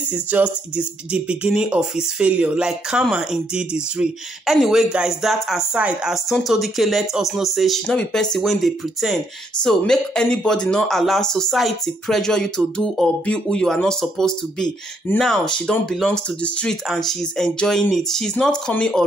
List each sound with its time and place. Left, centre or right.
0.1 s speech: right
4.5 s speech: centre
7.8 s speech: centre
8.4 s speech: centre
9.8 s speech: centre
16.4 s speech: centre
16.9 s speech: centre